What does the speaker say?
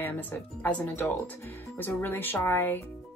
am as an adult. I was a really shy,